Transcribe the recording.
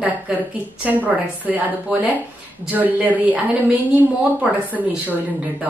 Decker, kitchen products, അതുപോലെ jewellery, അങ്ങനെ many more products മീഷോയിലുണ്ട് കേട്ടോ.